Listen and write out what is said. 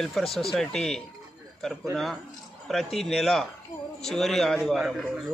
Welfare society తరపున ప్రతి నెల చివరి ఆదివారం రోజు.